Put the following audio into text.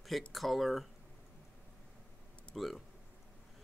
Pick color blue.